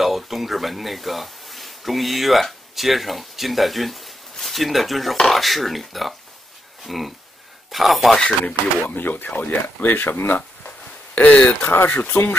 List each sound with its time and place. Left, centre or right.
0.0 s speech: centre
8.8 s speech: left
9.8 s speech: left
11.6 s speech: left